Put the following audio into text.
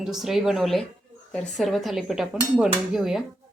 दुसरंही बनवले. तर सर्व थालीपीठ आपण बनवून घेऊया.